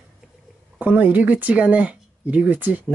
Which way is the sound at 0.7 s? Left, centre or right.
Right.